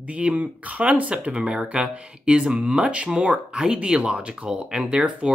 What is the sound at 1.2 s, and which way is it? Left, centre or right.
Speech, right.